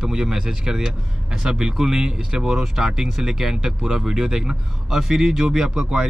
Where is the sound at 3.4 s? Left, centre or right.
Centre.